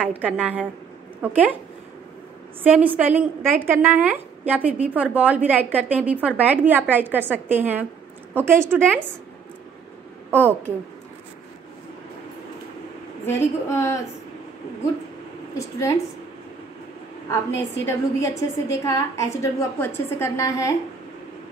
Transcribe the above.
Right करना है। Okay, same spelling right करना है या फिर B for ball भी राइट करते हैं, B for bat भी आप राइट कर सकते हैं। Okay students, okay, very good students, आपने CW भी अच्छे से देखा, HW आपको अच्छे से करना है।